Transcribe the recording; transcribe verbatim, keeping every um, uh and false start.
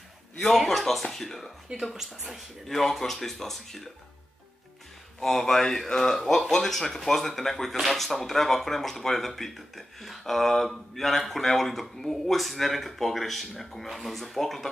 I ovo košta osam hiljada. I to košta osam hiljada. I ovo košta isto osam hiljada. Ovaj, uh, odlično je kad poznajete nekog i kad znate šta mu treba, ako ne, možda bolje da pitate. Da. Uh, ja nekako ne volim da, uvek se iznerviram kad pogrešim nekome, ono, za poklon, tako.